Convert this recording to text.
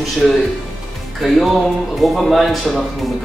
שכיום רוב המים שאנחנו